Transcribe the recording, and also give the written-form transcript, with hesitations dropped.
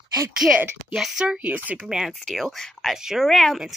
Hey, kid. Yes, sir. You're Superman Steel. I sure am. And